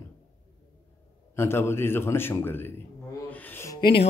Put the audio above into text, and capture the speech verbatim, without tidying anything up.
نه تا به زه خو نشم ګرځېدی. Anyhow.